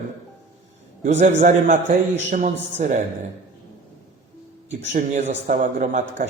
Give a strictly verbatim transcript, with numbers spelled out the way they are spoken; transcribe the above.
Józef z Arymatei i Szymon z Cyreny. I przy mnie została gromadka.